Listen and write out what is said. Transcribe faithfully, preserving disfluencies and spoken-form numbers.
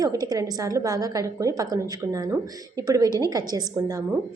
ఒకటికి రెండు సార్లు బాగా కడుక్కొని పక్కన ఉంచుకున్నాను. ఇప్పుడు వీటిని కట్ చేసుకుందాము.